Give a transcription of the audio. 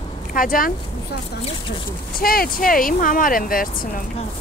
Հա ջան։ Ռուսաստան եք փրկում։ Չէ, չէ, իմ համար եմ վերցնում։